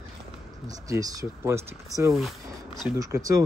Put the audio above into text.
Здесь все, пластик целый, сидушка целая.